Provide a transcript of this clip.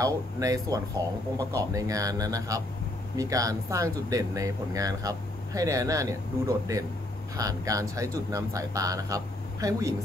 แล้วในส่วนขององค์ประกอบในงานนั้นนะครับ มีการสร้างจุดเด่นในผลงานครับ ให้ไดอาน่าเนี่ยดูโดดเด่นผ่านการใช้จุดนำสายตานะครับ ให้ผู้หญิง